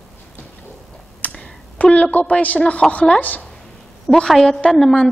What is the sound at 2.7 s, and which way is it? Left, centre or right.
Speech, left.